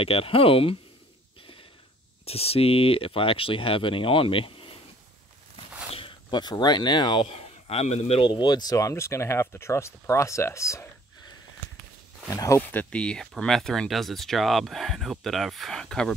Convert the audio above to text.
I get home to see if I actually have any on me. But for right now, I'm in the middle of the woods, so I'm just gonna have to trust the process and hope that the permethrin does its job and hope that I've covered.